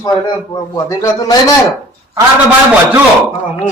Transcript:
એટલે બોધીટા તો લઈને આવ્યો. હા, તો ભાઈ બોજો. હા, હું.